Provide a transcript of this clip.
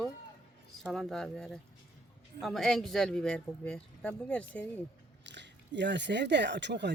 Samandağ biberi. Ama en güzel biber bu biber. Ben bu biberi seviyorum. Ya sev de çok acı.